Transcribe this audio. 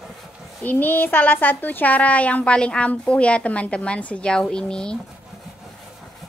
Ini salah satu cara yang paling ampuh ya teman-teman sejauh ini.